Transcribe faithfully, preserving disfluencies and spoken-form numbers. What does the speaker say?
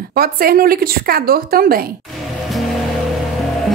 Pode ser no liquidificador também.